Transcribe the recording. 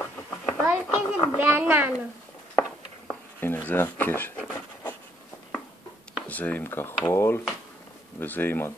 כל קשת בענן. הנה, זה הקשת. זה עם כחול וזה עם.